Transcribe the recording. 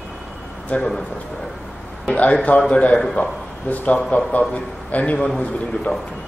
That was my first priority. I thought that I have to talk. Just talk, talk, talk with anyone who is willing to talk to me.